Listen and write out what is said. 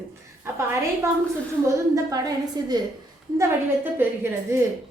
அப்போ அரை பாகம் சுற்றும் போது இந்த படம் என்ன செய்யுது? இந்த வடிவத்தை பெறுகிறது.